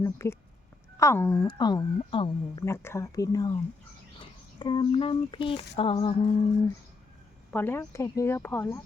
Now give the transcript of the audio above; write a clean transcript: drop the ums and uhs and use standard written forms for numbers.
น้ำพริก อ่องอ่องอ่องนะคะพี่น้อง ตำน้ำพริกอ่อง พอแล้วแค่นี้ก็พอแล้ว